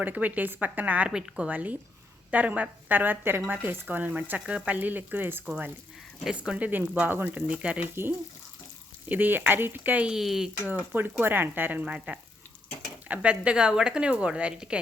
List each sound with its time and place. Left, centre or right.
0.0 s a woman's voice: right
6.3 s a woman's voice: centre
6.7 s a woman's voice: right
9.0 s a woman's voice: right
10.1 s a woman's voice: centre
10.9 s a woman's voice: right; by 14.8 s centre